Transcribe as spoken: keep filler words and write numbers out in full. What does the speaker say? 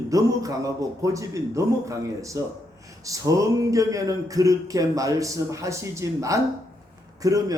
너무 강하고 고집이 너무 강해서 성경에는 그렇게 말씀하시지만 그러면.